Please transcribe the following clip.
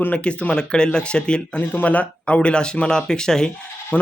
नक्कीच तुम्हाला कळेल, लक्षात येईल आणि तुम्हाला आवडेल अशी मला अपेक्षा आहे. म्हणून.